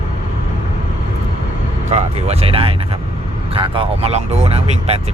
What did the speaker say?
ก็ถือว่าใช้ได้นะครับขาก็ออกมาลองดูนะวิ่ง